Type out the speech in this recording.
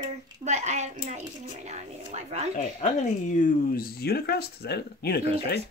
But I am not using him right now. I'm using Wyvron. Alright, I'm going to use Unicrest? Is that it? Unicrest, right?